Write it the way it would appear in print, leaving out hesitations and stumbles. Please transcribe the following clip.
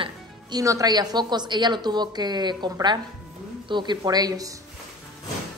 Y no traía focos. Ella lo tuvo que comprar. Tuvo que ir por ellos.